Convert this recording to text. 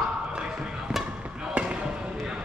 Thanks, Rena.